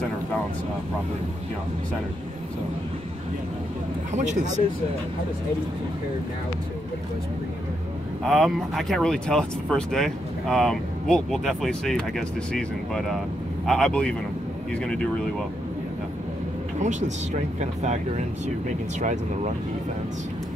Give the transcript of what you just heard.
Center of balance properly, centered. So. How does Eddie compare now to what he was pre-injury? I can't really tell. It's the first day. We'll definitely see, I guess, this season. But I believe in him. He's going to do really well. Yeah. How much does strength kind of factor into making strides in the run defense?